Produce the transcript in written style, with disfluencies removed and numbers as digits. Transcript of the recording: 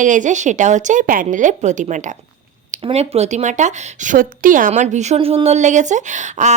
লেগেছে সেটা হচ্ছে এই প্যান্ডেলের প্রতিমাটা। মানে প্রতিমাটা সত্যি আমার ভীষণ সুন্দর লেগেছে।